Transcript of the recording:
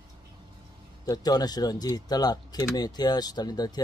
Coj nej sawv daws ncig tab laj Khej Me thiab tsis tas li ntawd thiab.